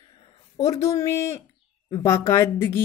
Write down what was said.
उर्दू में बाकायदगी।